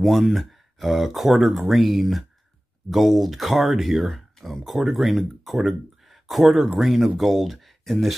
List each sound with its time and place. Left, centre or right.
0.0 s speech: centre